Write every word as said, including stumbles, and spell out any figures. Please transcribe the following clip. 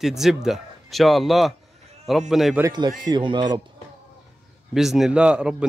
زبدة إن شاء الله، ربنا يبارك لك فيهم يا رب بإذن الله ربنا.